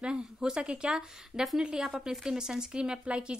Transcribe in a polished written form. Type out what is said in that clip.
हो सके क्या डेफिनेटली आप अपने स्किन में सनस्क्रीन अप्लाई कीजिए।